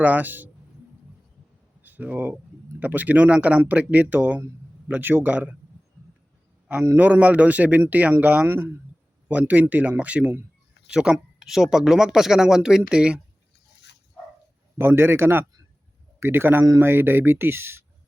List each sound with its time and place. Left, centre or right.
0.0 s a man's voice: right
1.8 s a man's voice: right
6.7 s a man's voice: right
8.4 s speech: right
9.3 s a man's voice: centre
14.8 s a man's voice: right